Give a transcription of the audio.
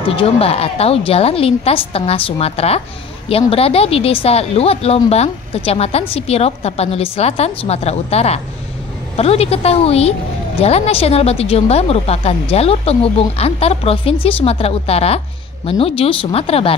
Jomba atau Jalan Lintas Tengah Sumatera yang berada di Desa Luat Lombang, Kecamatan Sipirok, Tapanuli Selatan, Sumatera Utara. Perlu diketahui, Jalan Nasional Batu Jomba merupakan jalur penghubung antar Provinsi Sumatera Utara menuju Sumatera Barat.